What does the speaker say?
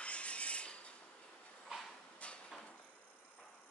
(no speech)